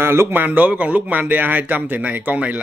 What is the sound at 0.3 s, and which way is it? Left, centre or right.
Speech, right.